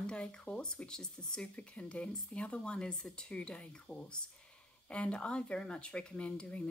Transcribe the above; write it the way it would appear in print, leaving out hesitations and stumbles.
One-day course, which is the super condensed. The other one is the 2-day course. And I very much recommend doing the